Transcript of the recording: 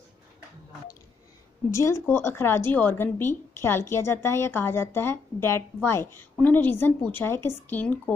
जिल्द को अखराजी ऑर्गन भी ख्याल किया जाता है या कहा जाता है। That why, उन्होंने रीज़न पूछा है कि स्किन को।